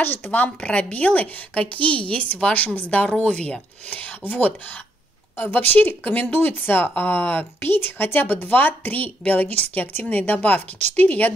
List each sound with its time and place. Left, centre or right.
0.0 s speech: left
0.3 s a woman's voice: left